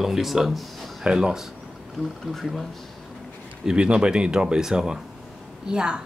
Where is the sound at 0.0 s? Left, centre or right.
Centre.